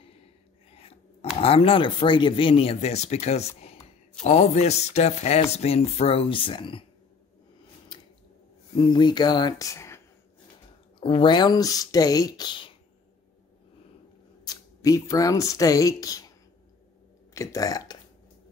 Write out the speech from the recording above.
I'm not afraid of any of this because all this stuff has been frozen. We got round steak, beef round steak. Get that.